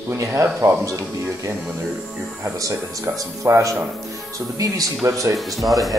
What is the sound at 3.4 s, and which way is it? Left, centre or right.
Speech, right.